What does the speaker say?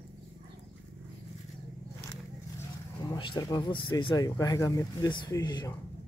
Vou mostrar pra vocês aí o carregamento desse feijão.